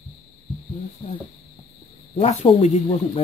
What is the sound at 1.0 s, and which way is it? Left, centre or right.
Speech, centre.